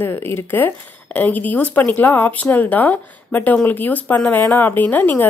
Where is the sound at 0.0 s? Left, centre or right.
Left.